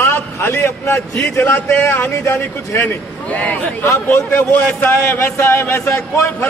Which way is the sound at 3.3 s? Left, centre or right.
Left.